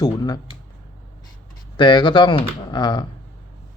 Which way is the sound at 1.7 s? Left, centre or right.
Left.